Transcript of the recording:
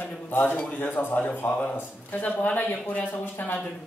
나중에 우리 회사 사장 화가 났습니다. ከዛ በኋላ የኮሪያ ሰዎች ተናደዱ።